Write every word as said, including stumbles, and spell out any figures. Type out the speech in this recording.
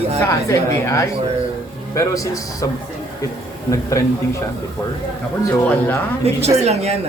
Saan? Sa N B I? Pero since sub, it, nag-trending siya before. Ako, hindi ko alam. Picture lang yan.